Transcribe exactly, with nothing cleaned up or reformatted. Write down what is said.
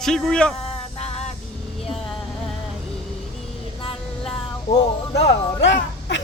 지구야. 나비야 이리 날라오너라. 오너라.